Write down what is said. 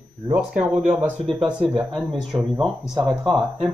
Lorsqu'un rôdeur va se déplacer vers un de mes survivants, il s'arrêtera à 1